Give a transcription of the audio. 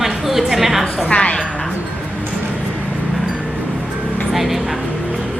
มันพืชใช่ไหมคะ ใช่ค่ะ ใส่เลยค่ะ